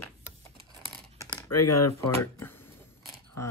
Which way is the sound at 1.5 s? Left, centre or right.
Left.